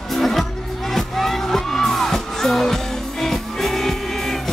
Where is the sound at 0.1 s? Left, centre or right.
Centre.